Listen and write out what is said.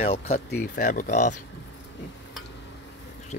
I'll cut the fabric off. Actually,